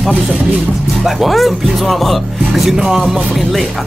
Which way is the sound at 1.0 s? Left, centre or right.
Centre.